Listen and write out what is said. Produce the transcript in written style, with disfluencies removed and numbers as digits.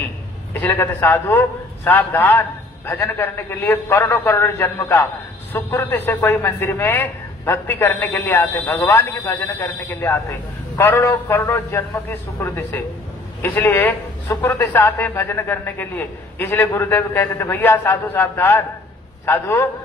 इसलिए कहते साधु सावधान, भजन करने के लिए करोड़ों करोड़ों जन्म का सुकृत से कोई मंदिर में भक्ति करने के लिए आते, भगवान की भजन करने के लिए आते, करोड़ों करोड़ों जन्म की सुकृति से। इसलिए सुकृति से आते हैं भजन करने के लिए। इसलिए गुरुदेव कहते थे भैया साधु सावधान, साधु।